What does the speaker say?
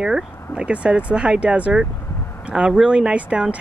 Here, like I said, it's the high desert. Really nice downtown.